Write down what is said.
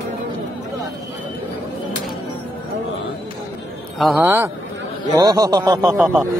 हाँ हाँ, ओहो।